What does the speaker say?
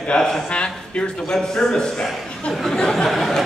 That's a hack. Here's the web service stack.